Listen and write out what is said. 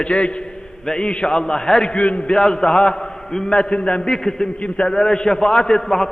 Ve inşallah her gün biraz daha ümmetinden bir kısım kimselere şefaat etme hakkı.